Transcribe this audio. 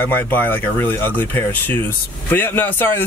I might buy like a really ugly pair of shoes. But yeah, no, sorry.